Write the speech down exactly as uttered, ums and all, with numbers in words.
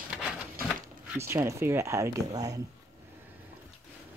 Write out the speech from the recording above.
She's trying to figure out how to get line.